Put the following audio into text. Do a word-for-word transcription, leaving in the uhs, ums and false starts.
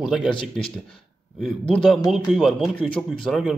Burada gerçekleşti. Burada Molu Köyü var. Molu Köyü çok büyük zarar görmüş.